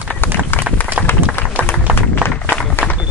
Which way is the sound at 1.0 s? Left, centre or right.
Right.